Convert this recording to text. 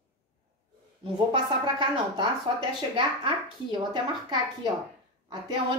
Não vou passar pra cá não, tá? Só até chegar aqui, eu vou até marcar aqui, ó. Até onde